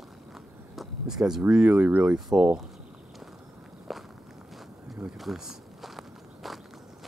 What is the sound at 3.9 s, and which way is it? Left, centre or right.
Walk, centre.